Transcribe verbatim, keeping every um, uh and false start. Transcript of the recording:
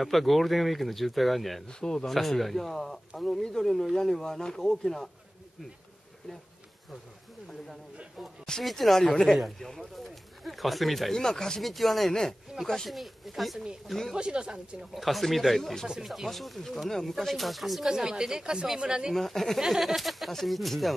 やっぱりゴールデンウィークの渋滞があるんじゃないの？そうだね。さすがに。じゃあ、あの緑の屋根はなんか大きな、うん、ね、あれだね。霞ってのあるよね。霞台。今霞って言わないよね。昔霞、霞、星野さんちの方。霞台っていう。あ、そうですかね。昔霞。霞ってね、霞村ね。霞って言ったよ。